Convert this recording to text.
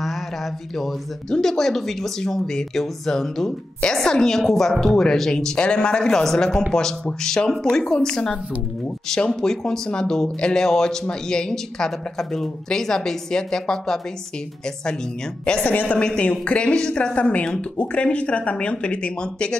Maravilhosa. No decorrer do vídeo vocês vão ver eu usando. Essa linha Curvatura, gente, ela é maravilhosa. Ela é composta por shampoo e condicionador. Shampoo e condicionador, ela é ótima e é indicada para cabelo 3ABC até 4ABC, essa linha. Essa linha também tem o creme de tratamento. O creme de tratamento, ele tem manteiga